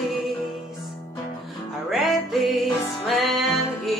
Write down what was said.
I read this man.